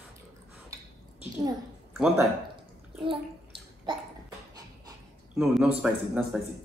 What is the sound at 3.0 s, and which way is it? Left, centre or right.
Bathtub, centre.